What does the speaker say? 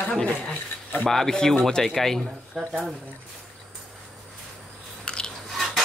นี่ครับ บาร์บีคิวหัวใจไก่